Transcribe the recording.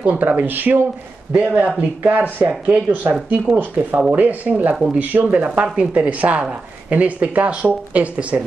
Contravención debe aplicarse a aquellos artículos que favorecen la condición de la parte interesada, en este caso, este servicio.